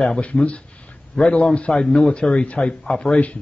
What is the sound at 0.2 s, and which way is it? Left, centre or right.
A man's voice, left.